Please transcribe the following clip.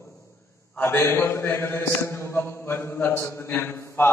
അതേപോലെ തന്നെ ഏകദേശം രൂപം വരുന്ന അക്ഷരം തന്നെയാണ് ഫ.